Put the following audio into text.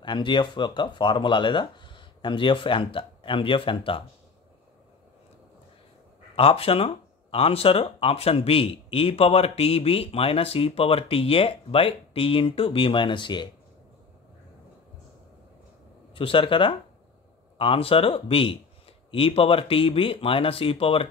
MGF యొక్క formula లేదా MGF ఎంత? MGF ఎంత? Answer option B, e power TB minus e power TA by T into B minus A. చూసారు కదా, answer B, e power TB minus e power.